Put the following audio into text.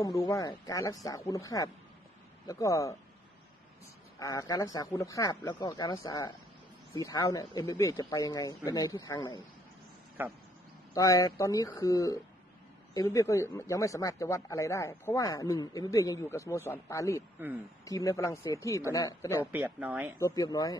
มาดูว่าการรักษาคุณภาพ แล้วก็ การรักษาคุณภาพ แล้วก็การรักษา ฝีเท้าเนี่ยเอ็มบัปเป้จะไปยังไงไปในทิศทางไหน ครับ แต่ตอนนี้คือ เอ็มบัปเป้ก็ยังไม่สามารถจะวัดอะไรได้ เพราะว่าหนึ่งเอ็มบัปเป้ยังอยู่กับสโมสรปารีส ทีมในฝรั่งเศสที่ตอนนี้ ตัวเปรียบน้อย ตัวเปรียบน้อย